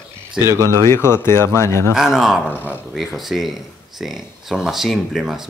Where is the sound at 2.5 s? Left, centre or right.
Left.